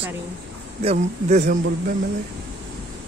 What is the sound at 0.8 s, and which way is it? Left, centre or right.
Speech, right.